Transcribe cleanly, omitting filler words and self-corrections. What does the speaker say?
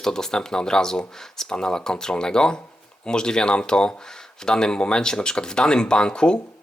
To dostępne od razu z panela kontrolnego. Umożliwia nam to w danym momencie, na przykład w danym banku.